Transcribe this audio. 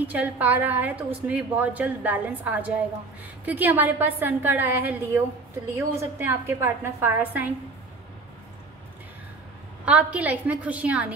चल पा रहा है तो उसमें भी बहुत जल्द बैलेंस आ जाएगा, क्योंकि हमारे पास सन कार्ड आया है लियो, तो लियो हो सकते हैं आपके partner, fire sign. आपकी लाइफ में खुशियां आने।